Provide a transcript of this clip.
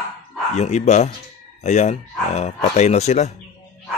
Yung iba, ayan, patay na sila.